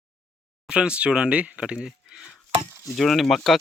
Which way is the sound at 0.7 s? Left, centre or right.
Centre.